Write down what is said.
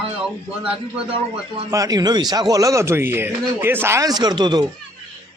આવું ધ્યાન આપ્યું કોઈ દાડો વાંચવાનું? પણ એમનો વિશાખો અલગ હતો, એ સાયન્સ કરતો હતો.